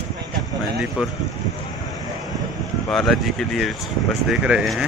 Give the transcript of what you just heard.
मेहंदीपुर बालाजी के लिए बस देख रहे हैं।